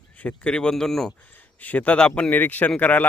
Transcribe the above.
शेतकरी बंधूंनो, शेतात आपण निरीक्षण करायला.